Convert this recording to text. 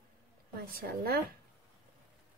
Maasha Allah.